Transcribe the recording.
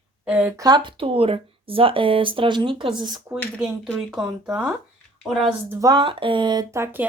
Kaptur strażnika ze Squid Game Trójkąta oraz dwa takie.